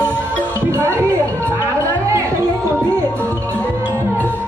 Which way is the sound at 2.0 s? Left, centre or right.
Right.